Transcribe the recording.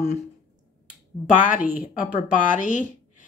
body, upper body.